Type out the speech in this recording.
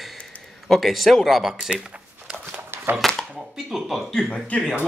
Okei, seuraavaksi. Vittu tuon tyhmän kirjan.